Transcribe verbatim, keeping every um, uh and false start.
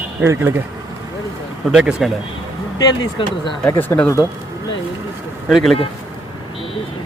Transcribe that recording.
ಹೇಳಿ ಕೆಳಗೆ. ದುಡ್ಡು ಯಾಕೆ ಇಸ್ಕೊಂಡೆ? ದುಡ್ಡು ಎಲ್ಲಿ ಇಸ್ಕೊಂಡ್ರು ಸರ್? ಯಾಕೆ ಇಸ್ಕೊಂಡೆ ದುಡ್ಡು? ಇಲ್ಲ, ಎಲ್ಲಿ ಇಸ್ಕೊಂಡ್ರು? ಹೇಳಿ ಕೆಳಗೆ. ಎಲ್ಲಿ?